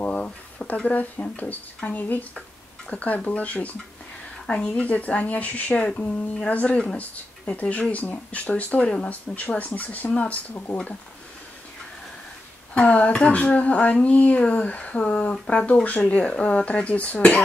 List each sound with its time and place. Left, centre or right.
0.0 s speech: left
7.0 s speech: left
12.7 s speech: left